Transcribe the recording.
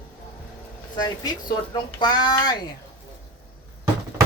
ใส่พริกสดลงไป